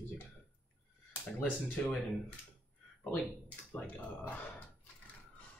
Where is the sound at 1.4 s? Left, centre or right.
Left.